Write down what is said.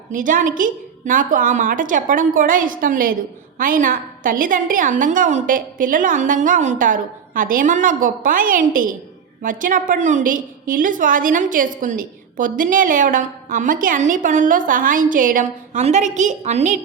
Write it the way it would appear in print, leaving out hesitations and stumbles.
నిజానికి నాకు ఆ మాట చెప్పడం కూడా ఇష్టం లేదు. అయినా తల్లిదండ్రి అందంగా ఉంటే పిల్లలు అందంగా ఉంటారు. అదేమన్నా గొప్ప ఏంటి? వచ్చినప్పటి నుండి ఇల్లు స్వాధీనం చేసుకుంది. పొద్దున్నే లేవడం, అమ్మకి అన్ని పనుల్లో సహాయం చేయడం, అందరికీ అన్నీ.